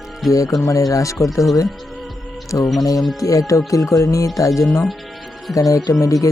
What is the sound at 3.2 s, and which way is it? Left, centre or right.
Speech, left.